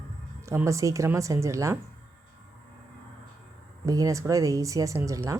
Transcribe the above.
ரொம்ப சீக்கிரமாக செஞ்சிடலாம். பிகினர்ஸ் கூட இதை ஈஸியாக செஞ்சிடலாம்.